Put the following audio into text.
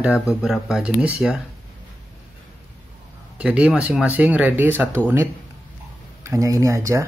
Ada beberapa jenis ya. Jadi masing-masing ready satu unit. Hanya ini aja.